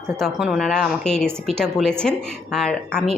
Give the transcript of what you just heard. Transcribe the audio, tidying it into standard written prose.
তো তখন ওনারা আমাকে এই রেসিপিটা বলেছেন। আর আমি